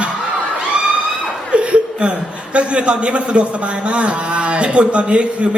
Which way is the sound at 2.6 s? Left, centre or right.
Right.